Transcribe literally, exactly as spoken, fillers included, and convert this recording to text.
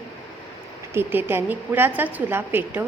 तिथे त्यांनी कुडाचा चुला पेटवला.